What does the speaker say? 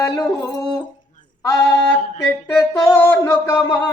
ఆ తెట్టెతో నొక.